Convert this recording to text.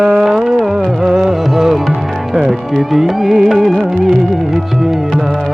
একদিন আমি ছিলাম।